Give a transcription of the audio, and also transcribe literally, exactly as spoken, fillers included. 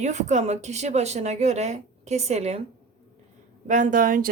Yufkamı kişi başına göre keselim. Ben daha önce